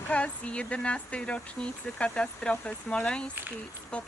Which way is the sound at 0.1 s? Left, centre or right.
Centre.